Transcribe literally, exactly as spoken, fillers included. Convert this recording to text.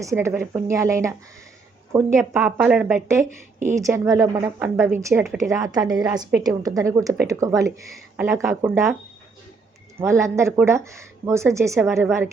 చేసినటువంటి పుణ్యాలైన పుణ్య పాపాలను బట్టే ఈ జన్మలో మనం అనుభవించినటువంటి రాత అనేది రాసిపెట్టి ఉంటుందని గుర్తుపెట్టుకోవాలి. అలా కాకుండా వాళ్ళందరూ కూడా మోసం చేసేవారు వారికి.